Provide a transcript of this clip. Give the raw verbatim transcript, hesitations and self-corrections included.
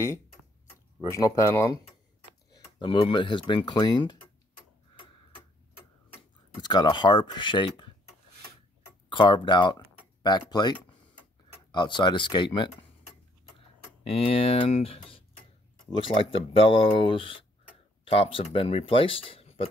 Original pendulum. The movement has been cleaned. It's got a harp shape carved out back plate, outside escapement, and looks like the bellows tops have been replaced, but